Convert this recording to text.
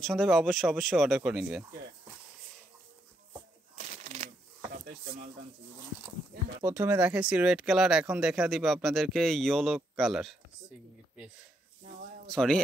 পছন্দ হবে অবশ্যই অবশ্যই অর্ডার করে নেবেন। প্রথমে দেখাইছি রেড কালার, এখন দেখা দিব আপনাদেরকে yellow colour, sorry.